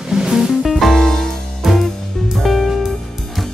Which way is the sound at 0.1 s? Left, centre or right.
Centre.